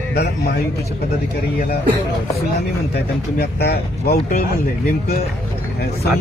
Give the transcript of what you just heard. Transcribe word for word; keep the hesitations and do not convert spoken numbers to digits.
दादा, महायुतीचे पदाधिकारी याला सुनामी म्हणतायत आणि तुम्ही आता वावटळ म्हणले, नेमकं अ,